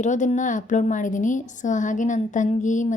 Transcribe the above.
ಇರೋದನ್ನು ಅಪ್ಲೋಡ್ ಮಾಡಿದ್ದೀನಿ. ಸೊ ಹಾಗೆ ನನ್ನ ತಂಗಿ.